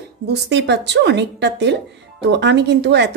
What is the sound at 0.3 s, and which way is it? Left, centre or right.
A woman's voice, right.